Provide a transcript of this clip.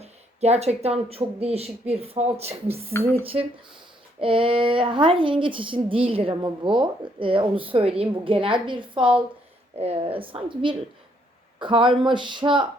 Gerçekten çok değişik bir fal çıkmış sizin için. Her yengeç için değildir ama bu. Onu söyleyeyim. Bu genel bir fal. Sanki bir karmaşa.